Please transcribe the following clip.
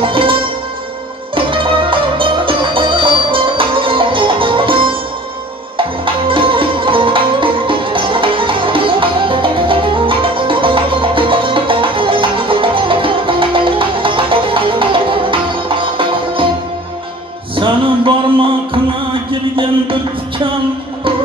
Senin parmakına girgen bir tikan.